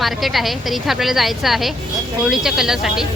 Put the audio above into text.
Market आहे, तर इथे आपल्याला जायचं आहे होळीच्या कलरसाठी.